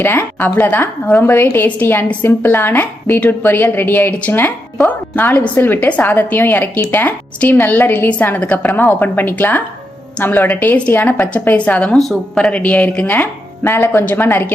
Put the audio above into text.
அவ்வளோதான், ரொம்பவே tasty and சிம்பிளான பீட்ரூட் பொரியல் ரெடி ஆயிடுச்சுங்க. இப்போ 4 விசில் விட்டு சாதத்தையும் இறக்கிட்டேன். ஸ்டீம் நல்லா ரிலீஸ் ஆனதுக்கு அப்புறமா ஓப்பன் பண்ணிக்கலாம். நம்மளோட டேஸ்டியான பச்சைப்பயிர் சாதமும் சூப்பராக ரெடி ஆயிருக்குங்க. மேலே கொஞ்சமாக நறுக்கி